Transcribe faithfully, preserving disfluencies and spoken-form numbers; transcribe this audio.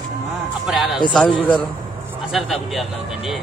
அப்புறம் யார்? சாமி கூட்டாரு. அசரத்தா குட்டியா இருந்தாங்க.